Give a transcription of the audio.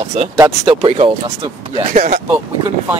That's still pretty cold. That's still, yeah. But we couldn't find.